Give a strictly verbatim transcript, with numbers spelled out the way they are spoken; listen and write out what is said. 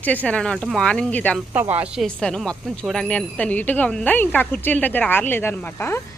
చేశాను అనమాట. మార్నింగ్ ఇదంతా వాష్ చేస్తాను మొత్తం. చూడండి ఎంత నీట్గా ఉందా. ఇంకా కుర్చీల దగ్గర ఆరలేదనమాట.